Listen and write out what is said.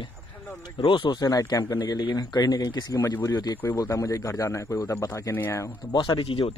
रोज़ सोचते हैं night camp करने के लिए, लेकिन कहीं ना कहीं किसी की मजबूरी होती है। कोई बोलता है मुझे घर जाना है, कोई बोलता है बता के नहीं आया हूँ, तो बहुत सारी चीज़ें होती हैं।